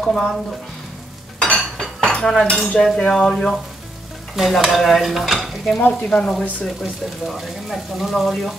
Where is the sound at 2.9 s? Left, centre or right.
Centre.